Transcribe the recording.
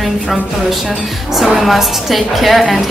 From pollution, so we must take care and